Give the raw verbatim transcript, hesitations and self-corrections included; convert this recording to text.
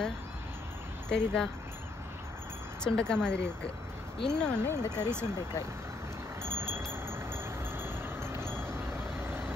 தெரியுதா? சுண்டைக்காய் மாதிரி இருக்குது. இன்னொன்று இந்த கறி சுண்டைக்காய்.